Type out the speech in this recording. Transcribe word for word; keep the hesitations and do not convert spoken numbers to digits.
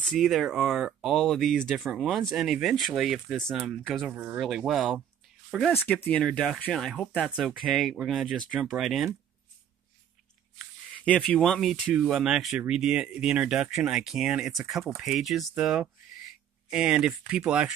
See, there are all of these different ones, and eventually, if this um, goes over really well, we're gonna skip the introduction. I hope that's okay. We're gonna just jump right in. If you want me to um, actually read the, the introduction, I can. It's a couple pages, though, and if people actually